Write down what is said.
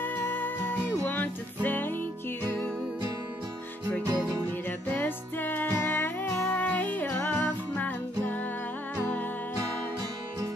Want to thank you for giving me the best day of my life.